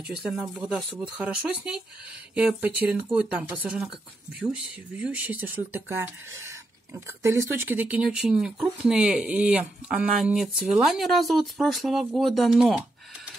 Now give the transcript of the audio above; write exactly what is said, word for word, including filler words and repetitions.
Если она, Бог даст, все будет хорошо с ней, я ее почеренкую там, посажу, она как вьюсь, вьющаяся, что ли, такая. Как-то листочки такие не очень крупные, и она не цвела ни разу вот с прошлого года, но...